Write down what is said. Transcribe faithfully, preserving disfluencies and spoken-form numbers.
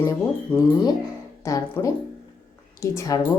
নেব, নিয়ে তারপরে কি ছাড়বো।